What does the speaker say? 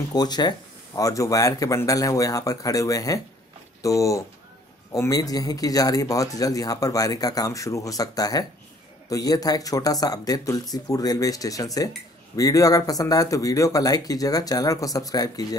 Coach है और जो वायर के बंडल हैं वो यहाँ पर खड़े हुए हैं। तो उम्मीद यही की जा रही है बहुत जल्द यहाँ पर वायरिंग का काम शुरू हो सकता है। तो ये था एक छोटा सा update Tulsipur railway station से। वीडियो अगर पसंद आए तो वीडियो को लाइक कीजिएगा, चैनल को सब्सक्राइब कीजिएगा।